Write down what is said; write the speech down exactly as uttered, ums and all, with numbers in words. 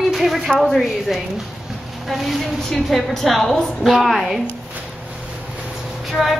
How many paper towels are you using? I'm using two paper towels. Why? Dry.